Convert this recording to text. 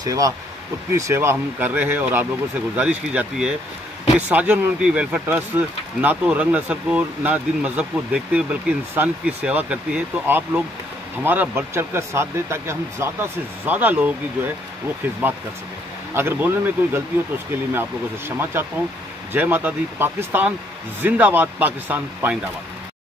सेवा, उतनी सेवा हम कर रहे हैं। और आप लोगों से गुजारिश की जाती है कि साजन community welfare trust ना तो रंग नस्ल को ना दिन मज़हब को देखते हुए बल्कि इंसान की सेवा करती है। तो आप लोग हमारा बढ़ चढ़ कर साथ दें ताकि हम ज़्यादा से ज़्यादा लोगों की जो है वो खिदमत कर सकें। अगर बोलने में कोई गलती हो तो उसके लिए मैं आप लोगों से क्षमा चाहता हूँ। जय माता दी। पाकिस्तान जिंदाबाद, पाकिस्तान पाइंदाबाद।